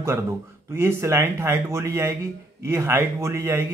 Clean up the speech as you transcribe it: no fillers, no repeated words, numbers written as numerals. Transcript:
कर दो, तो ये स्लाइंट हाइट बोली जाएगी, ये हाइट बोली जाएगी।